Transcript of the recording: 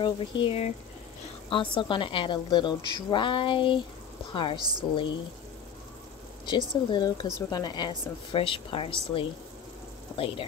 Over here. Also going to add a little dry parsley. Just a little, because we're going to add some fresh parsley later.